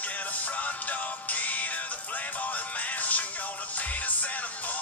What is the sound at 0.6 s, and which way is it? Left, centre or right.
Music, left.